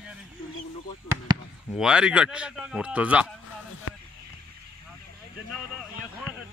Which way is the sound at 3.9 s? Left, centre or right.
Left.